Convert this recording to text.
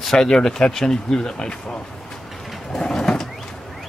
Side there to catch any glue that might fall.